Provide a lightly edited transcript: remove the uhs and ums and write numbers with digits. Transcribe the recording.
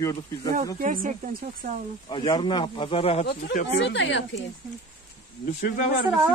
Diyorduk biz de. Yok, gerçekten çok sağ olun. Yarına pazara hazırlık yapıyoruz. Mısır da yapayım. Mısır da var. Mısır. Mısır.